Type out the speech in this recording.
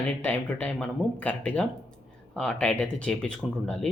Time to time మనము కరెక్ట్గా tight అయితే చేయించుకుంటూ ఉండాలి.